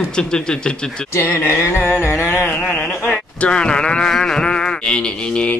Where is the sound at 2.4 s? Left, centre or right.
Left.